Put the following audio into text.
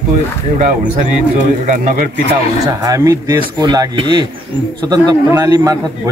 एउटा हुन्छ नि, जो एउटा नगरपिता हुन्छ, हामी देशको लागि स्वतन्त्र प्रणाली मार्फत।